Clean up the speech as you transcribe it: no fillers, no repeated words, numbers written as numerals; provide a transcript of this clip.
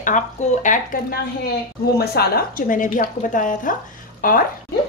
आपको ऐड करना है वो मसाला जो मैंने अभी आपको बताया था, और।